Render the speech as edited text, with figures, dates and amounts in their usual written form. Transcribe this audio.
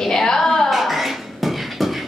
Yeah.